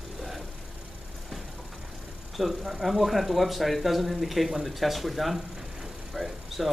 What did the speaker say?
Do that. So I'm looking at the website, it doesn't indicate when the tests were done. Right. So.